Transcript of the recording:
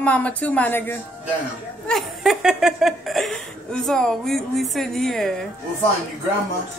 Mama too, my nigga. Damn. So we sitting here. We'll find you, grandma.